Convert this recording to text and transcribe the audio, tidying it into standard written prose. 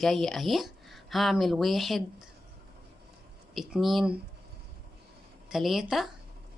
جاية اهي. هعمل 1 2 3.